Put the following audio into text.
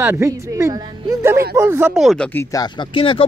De mit mondasz a boldogításnak? Kinek a